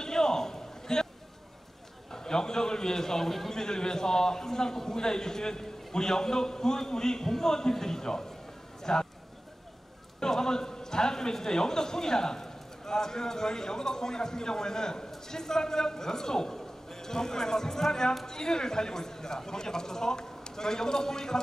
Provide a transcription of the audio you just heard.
그냥 영덕을 위해서 우리 국민을 위해서 항상 또 봉사해 주시는 우리 영덕군 우리 공무원팀들이죠. 자, 한번 자랑 좀 해주세요. 영덕 송이 자랑. 지금 저희 영덕 송이 같은 경우에는 13년 연속 전국에서 생산량 1위를 달리고 있습니다. 거기에 맞춰서 저희 영덕 송이.